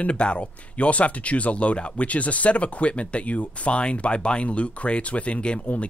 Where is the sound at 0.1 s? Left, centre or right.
Left.